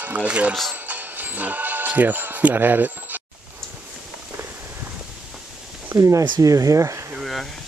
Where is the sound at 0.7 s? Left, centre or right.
Right.